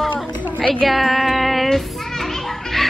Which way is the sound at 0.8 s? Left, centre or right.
Centre.